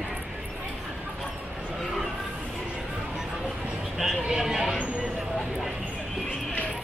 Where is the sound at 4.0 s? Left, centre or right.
Centre.